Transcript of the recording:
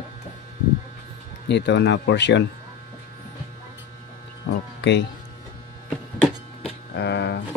Dito na portion. Okay.